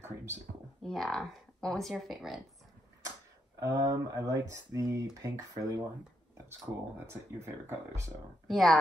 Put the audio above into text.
Creamsicle. Yeah. What was your favorites? I liked the pink frilly one. That was cool. That's like your favorite color, so. Yeah.